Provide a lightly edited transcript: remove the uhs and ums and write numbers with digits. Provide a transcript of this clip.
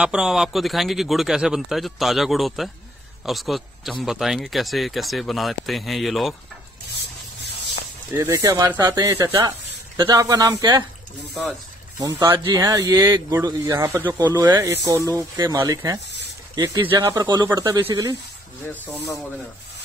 यहाँ पर हम आपको दिखाएंगे कि गुड़ कैसे बनता है, जो ताज़ा गुड़ होता है, और उसको हम बताएंगे कैसे कैसे बनाते हैं ये लोग। ये देखिए हमारे साथ हैं ये चचा। चचा आपका नाम क्या है? मुमताज। मुमताज जी हैं। ये गुड़ यहाँ पर जो कोल्हू है, ये कोल्हू के मालिक हैं। ये किस जगह पर कोल्हू पड़ता है बेसिकली? ये सोमना मोदना।